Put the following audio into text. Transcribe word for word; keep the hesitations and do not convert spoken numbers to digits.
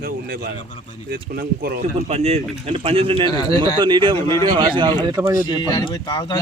ఉండే బాగా తెచ్చుకున్నాక ఇంకో రోజు కొన్ని పని చేయదు అంటే పని చేసిన మొత్తం నీట్గా నీట్గా వాసి కావు.